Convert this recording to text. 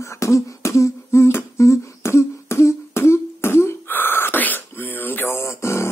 Go.